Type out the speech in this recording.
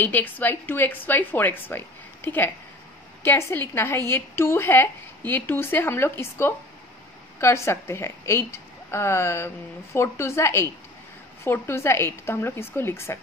8xy, 2xy, 4xy, ठीक है। कैसे लिखना है, ये 2 है, ये 2 से हम लोग इसको कर सकते हैं, 8 4 2 ज़ा 8, 4 2 ज़ा 8, तो हम लोग इसको लिख सकते।